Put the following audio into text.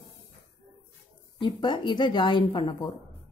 இப்போ இதை ஜாயின் பண்ண போகிறோம்.